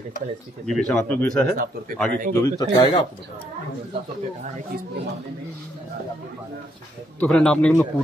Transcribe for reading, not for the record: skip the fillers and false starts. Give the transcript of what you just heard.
विवेचनात्मक विषय है, आगे जो भी तथ्य आएगा आपको बताएंगे। तो फ्रेंड आपने।